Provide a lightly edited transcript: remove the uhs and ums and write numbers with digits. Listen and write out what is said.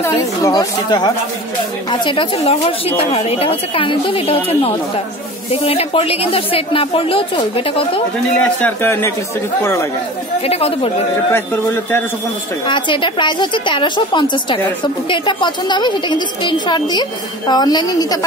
লহর সীতাহার। আচ্ছা, এটা হচ্ছে লহর সীতাহার, এটা হচ্ছে কানের দুল, এটা হচ্ছে নথটা। দেখুন, এটা পরলে কিন্তু সেট না পরলেও চলবে। এটা কত? এটা নিলে এক্সট্রা আর নেকলেস থেকে পরা লাগে। এটা কত পড়বে? এটা প্রাইস পড়বে হলো 1350 টাকা। আচ্ছা, এটা প্রাইস হচ্ছে 1350 টাকা। তো যেটা পছন্দ হবে সেটা কিন্তু স্ক্রিনশট দিয়ে অনলাইনে নিতে।